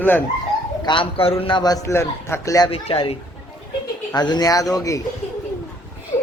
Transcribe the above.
काम करून ना बसलं, थकल्या बिचारी. अजून या दोघी.